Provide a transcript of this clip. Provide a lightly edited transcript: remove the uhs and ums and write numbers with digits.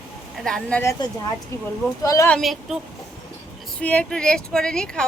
রান্নার এত ঝাঁজ কি বলবো। চলো আমি একটু শুয়ে একটু রেস্ট করে নিই, খাওয়া।